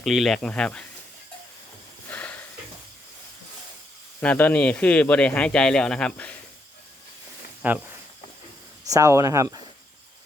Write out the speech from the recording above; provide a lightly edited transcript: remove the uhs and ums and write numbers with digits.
Relax นะครับ ณตอนนี้คือบ่ได้หายใจแล้วนะครับ ครับ เศร้านะครับ